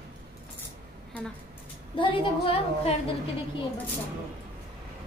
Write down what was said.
है ना। धरी तो बुआ उखाड़ दिल के देखिए बच्चा।